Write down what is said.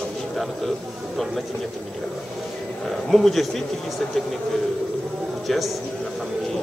Ni daanaka toll na ci 3 milliards. Mu mujjee fii ci lycée technique bu Thiès nga xam ni.